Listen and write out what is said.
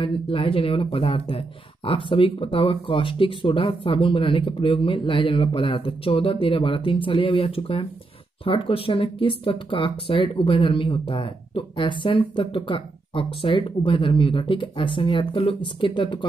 लाए जाने वाला पदार्थ है? आप सभी को पता होगा कॉस्टिक सोडा साबुन बनाने के प्रयोग में लाया जाने वाला पदार्थ है। 14, 13, 12, 3 साल ये अभी आ चुका है। थर्ड क्वेश्चन है, किस तत्व का ऑक्साइड उभयधर्मी होता है? तो एसएन तत्व का ऑक्साइड उभयधर्मी होता है, ठीक है। एसएन याद कर लो, इसके तत्व का।